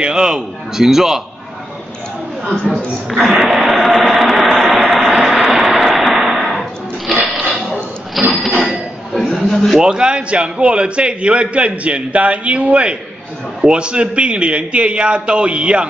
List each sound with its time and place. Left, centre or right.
0.0 s a man's voice: centre
2.5 s a woman's voice: left
3.1 s a sound: centre
7.5 s a sound: right
8.2 s cash register: centre
9.5 s a man's voice: centre
9.8 s a man's voice: centre